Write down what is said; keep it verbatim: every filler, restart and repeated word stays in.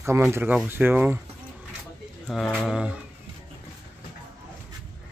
잠깐만 들어가 보세요. 아.